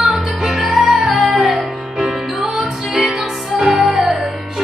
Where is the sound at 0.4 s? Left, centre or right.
Right.